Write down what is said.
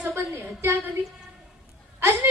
સંબંધની હત્યા કરવી. આજની